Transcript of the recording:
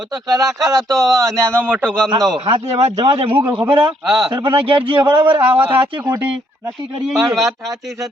હું તો કલાકાર હતો, નાનો મોટો ગામનો. હા, તે વાત જવા દે. હું કહું ખબર હે? હા. સરપંચ ઘેર જઈએ, બરાબર? આ વાત સાચી ખોટી નક્કી કરીએ. પણ વાત સાચી છે.